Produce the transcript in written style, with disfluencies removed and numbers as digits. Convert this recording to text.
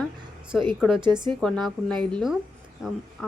So ఇక్కడ వచ్చేసి కొనాకున్న ఇల్లు.